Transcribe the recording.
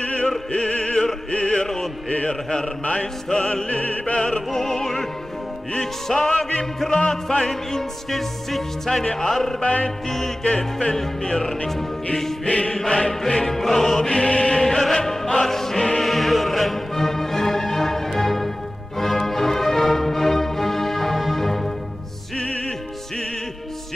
Er und er, Herr Meister, leb er wohl. Ich sag ihm grad fein ins Gesicht, seine Arbeit, die gefällt mir nicht. Ich will mein Glück probieren, marschieren. Sie, Sie,